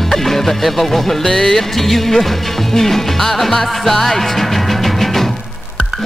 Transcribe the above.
I never ever wanna lay it to you out of my sight.